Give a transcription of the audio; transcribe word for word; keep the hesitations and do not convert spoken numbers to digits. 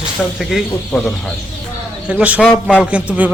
প্রতিষ্ঠান থেকেই উৎপাদন হয়। এগুলো সব মাল কিন্তু।